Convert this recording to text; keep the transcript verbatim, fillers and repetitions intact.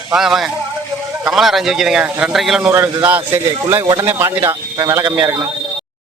வாங்க வாங்க. கமலா ஆரஞ்சு விற்கிதுங்க. ரெண்டரை கிலோ நூறுரூவா விற்றுதா? சரி, குள்ளே உடனே பாஞ்சிட்டா. இப்போ விலை கம்மியாக இருக்குன்னு.